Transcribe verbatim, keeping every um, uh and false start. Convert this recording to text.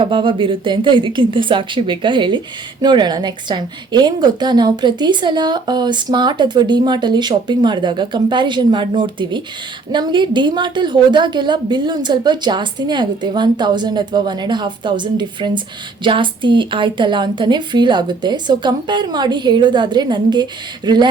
ಪ್ರಭಾವ ಬೀರುತ್ತೆ ಅಂತ ಇದಕ್ಕಿಂತ ಸಾಕ್ಷಿ ಬೇಕಾ ಹೇಳಿ? ನೋಡೋಣ ನೆಕ್ಸ್ಟ್ ಟೈಮ್. ಏನು ಗೊತ್ತಾ, ನಾವು ಪ್ರತಿ ಸಲ ಸ್ಮಾರ್ಟ್ ಅಥವಾ ಡಿ ಮಾರ್ಟಲ್ಲಿ ಶಾಪಿಂಗ್ ಮಾಡಿದಾಗ ಕಂಪ್ಯಾರಿಸನ್ ಮಾಡಿ ನೋಡ್ತೀವಿ. ನಮಗೆ ಡಿ ಮಾರ್ಟಲ್ಲಿ ಹೋದಾಗೆಲ್ಲ ಬಿಲ್ ಒಂದು ಸ್ವಲ್ಪ ಜಾಸ್ತಿನೇ ಆಗುತ್ತೆ. ಒನ್ ತೌಸಂಡ್ ಅಥವಾ one and half thousand difference ಜಾಸ್ತಿ ಆಯ್ತಲ್ಲ ಅಂತಲೇ ಫೀಲ್ ಆಗುತ್ತೆ. ಸೊ ಕಂಪೇರ್ ಮಾಡಿ ಹೇಳೋದಾದರೆ ನನಗೆ ರಿಲಯನ್ಸ್.